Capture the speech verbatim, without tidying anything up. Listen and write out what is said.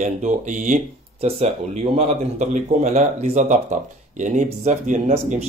عنده اي تساؤل. اليوم غادي نهضر لكم على les adaptables، يعني بزاف ديال الناس كيمشي.